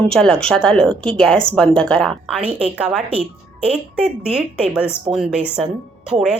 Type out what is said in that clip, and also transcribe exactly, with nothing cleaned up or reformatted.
तुमच्या लक्षात आलं की गॅस बंद करा आणि एका वाटीत एक ते दीड टेबलस्पून बेसन, थोड्या.